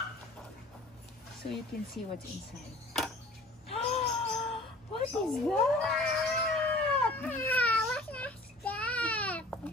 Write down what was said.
So you can see what's inside. What is that? What's that?